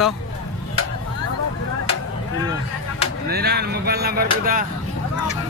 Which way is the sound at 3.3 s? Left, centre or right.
Right.